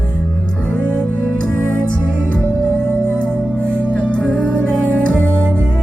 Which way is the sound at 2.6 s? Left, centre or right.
Left.